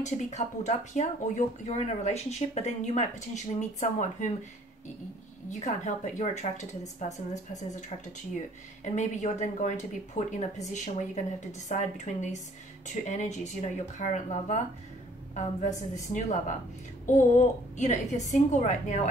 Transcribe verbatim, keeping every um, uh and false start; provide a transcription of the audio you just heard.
To be coupled up here, or you're, you're in a relationship, but then you might potentially meet someone whom you can't help it, you're attracted to this person and this person is attracted to you. And maybe you're then going to be put in a position where you're going to have to decide between these two energies, you know, your current lover um, versus this new lover. Or, you know, if you're single right now,